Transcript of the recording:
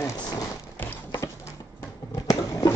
Evet.